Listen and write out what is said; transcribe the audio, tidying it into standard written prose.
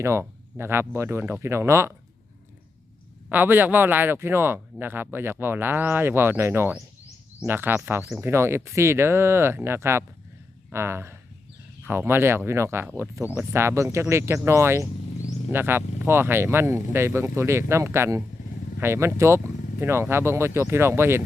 พี่น้องนะครับบ่โดนดอกพี่น้องเนาะ เอาบ่อยากเว้าหลายดอกพี่น้องนะครับบ่อยากเว้าหลายอยากเว้าหน่อยๆนะครับ ฝากถึงพี่น้อง FC เด้อนะครับ เข้ามาแล้วพี่น้องก็อดสมอดสาเบิ่งจักเล็กจักน้อย นะครับพ่อให้มันได้เบิ่งตัวเลขนำกัน ให้มันจบพี่น้องถ้าเบิ่งบ่จบพี่น้องบ่เห็น